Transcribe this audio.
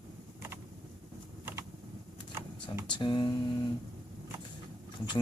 3층.